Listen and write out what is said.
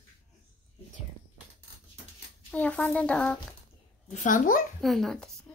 Enter. Oh, yeah, I found a dog. You found one? No, that's not.